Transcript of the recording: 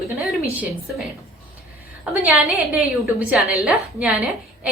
കൊടുക്കണ ഒരു മെഷീൻസ് വേണം. അപ്പം ഞാൻ എന്റെ യൂട്യൂബ് ചാനലിൽ ഞാൻ